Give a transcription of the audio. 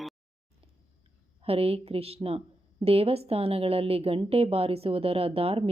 ಹರೇ ಕೃಷ್ಣ. ದೇವಸ್ಥಾನಗಳಲ್ಲಿ ಗಂಟೆ ಬಾರಿಸುವುದರ ಧಾರ್ಮಿಕ.